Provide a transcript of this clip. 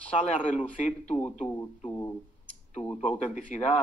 Sale a relucir tu autenticidad.